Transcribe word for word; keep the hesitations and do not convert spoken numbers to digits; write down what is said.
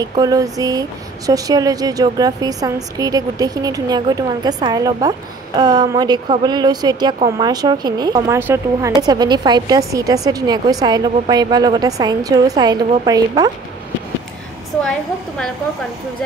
Psychology, sociology, geography, সংস্কৃত, এই গোটেইখিনি ধুনীয়াকৈ তোমালোকে চাই ল'বা। মই দেখুৱাবলৈ লৈছোঁ এতিয়া কমাৰ্চৰখিনি। কমাৰ্চৰ two hundred seventy ফাইভটা seat আছে, ধুনীয়াকৈ চাই ল'ব পাৰিবা। লগতে ছায়েন্সৰো চাই ল'ব পাৰিবা। চ' আই হোপ তোমালোকৰ কনফিউজন।